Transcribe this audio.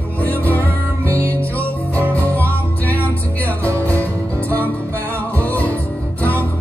River, me and Joe Farmer walk down together. Talk about hopes, talk.